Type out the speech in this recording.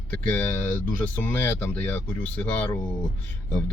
Таке дуже сумне, там, де я курю сигару в